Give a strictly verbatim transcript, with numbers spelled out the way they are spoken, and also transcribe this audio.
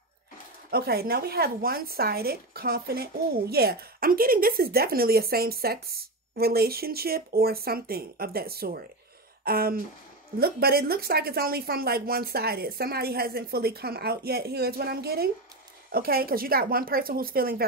Okay, now we have one-sided, confident. Oh, yeah. I'm getting this is definitely a same-sex relationship or something of that sort. Um, look, but it looks like it's only from like one-sided. Somebody hasn't fully come out yet. Here is what I'm getting. Okay, because you got one person who's feeling very